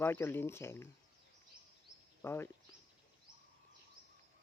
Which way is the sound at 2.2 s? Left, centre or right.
Centre.